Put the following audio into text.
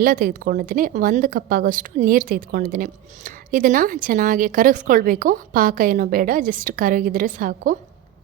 ತೆಗೆದುಕೊಂಡಿದ್ದೀನಿ. 1 cup ಆಗೋಷ್ಟು ನೀರು ತೆಗೆದುಕೊಂಡಿದ್ದೀನಿ. ಇದನ್ನು ಚೆನ್ನಾಗಿ ಕರಗಿಸ್ಕೊಳ್ಬೇಕು. ಪಾಕ ಏನು ಬೇಡ, ಜಸ್ಟ್ ಕರಗಿದರೆ ಸಾಕು.